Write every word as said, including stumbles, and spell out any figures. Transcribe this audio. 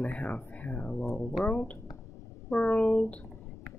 Have hello world, world.